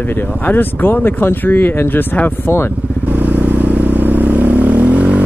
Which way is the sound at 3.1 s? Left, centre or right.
Right.